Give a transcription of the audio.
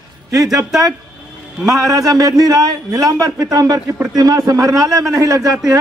कि जब तक महाराजा मेदिनी राय नीलांबर पीताम्बर की प्रतिमा समाहरणालय में नहीं लग जाती है।